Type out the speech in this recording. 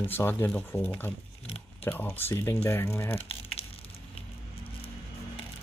ซอสเย็นตาโฟครับ จะออกสีแดงๆนะฮะ